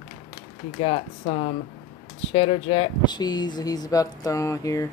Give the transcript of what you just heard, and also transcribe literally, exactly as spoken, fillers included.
He got some cheddar jack cheese that he's about to throw on here.